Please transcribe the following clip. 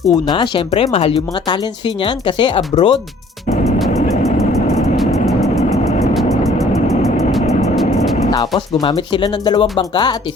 Una, syempre mahal yung mga talent fee niyan kasi abroad. Tapos gumamit sila ng dalawang bangka at